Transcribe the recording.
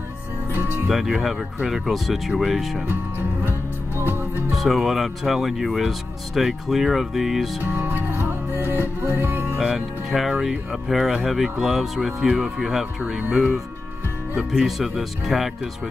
then you have a critical situation. So what I'm telling you is stay clear of these and carry a pair of heavy gloves with you if you have to remove the piece of this cactus with.